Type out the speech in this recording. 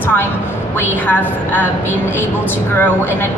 Time we have been able to grow a